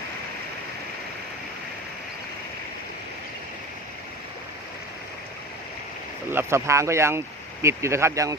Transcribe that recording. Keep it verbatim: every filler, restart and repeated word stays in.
สำหรับสะพานก็ยังปิดอยู่นะครับยัง